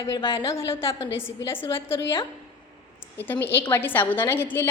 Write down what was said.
वेळ वाया न घालवता आपण रेसिपीला सुरुवात करूया. इथं मी एक वाटी साबुदाणा घेतलेला.